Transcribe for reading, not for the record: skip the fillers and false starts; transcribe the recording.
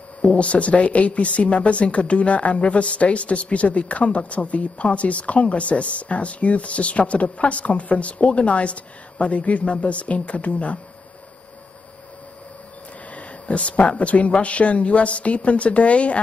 Also today, APC members in Kaduna and Rivers States disputed the conduct of the party's congresses as youths disrupted a press conference organized by the aggrieved members in Kaduna. The spat between Russia and U.S. deepened today.